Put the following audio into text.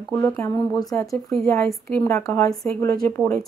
গুলো কেমন বসে আছে, ফ্রিজে আইসক্রিম রাখা হয় সেগুলো যে পড়েছে।